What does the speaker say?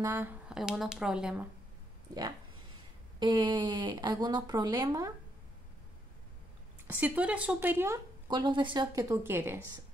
Algunos problemas, ¿ya? Algunos problemas. Si tú eres superior con los deseos que tú quieres.